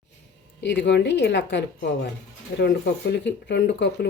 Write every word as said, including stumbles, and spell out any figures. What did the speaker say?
ఇదిగోండి, ఇలా కలుపుకోవాలి. రెండు కప్పులకి రెండు కప్పులు.